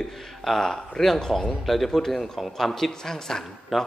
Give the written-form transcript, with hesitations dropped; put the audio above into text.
เรื่องของเราจะพูดเรื่องของความคิดสร้างสรรค์เนาะ